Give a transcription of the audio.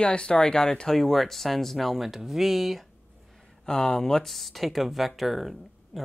Vi star, I got to tell you where it sends an element of V. Let's take a vector.